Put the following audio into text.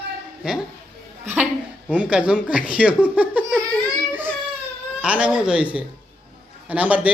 હે, હુમકા ઝુમકા કેવું? આને શું જોઈ છે? અને અમારે.